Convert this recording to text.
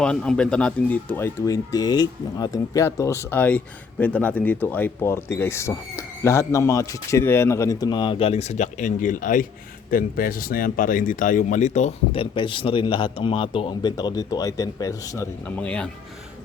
Ang benta natin dito ay 28. Yung ating Piattos ay benta natin dito ay 40, guys. So, lahat ng mga chichirya na ganito na galing sa Jack Angel ay 10 pesos na yan para hindi tayo malito. 10 pesos na rin lahat ng mga to. Ang benta ko dito ay 10 pesos na rin ang mga yan.